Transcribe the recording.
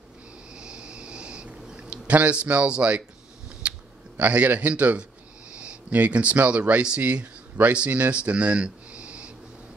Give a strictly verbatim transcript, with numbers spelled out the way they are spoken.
Kind of smells like, I get a hint of, you know, you can smell the ricey, riciness, and then